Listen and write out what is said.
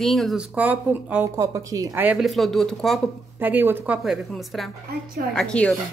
Os copos, ó o copo aqui. A Evelyn falou do outro copo. Pega aí o outro copo, Evelyn, pra mostrar. Aqui, ó. Aqui, ó.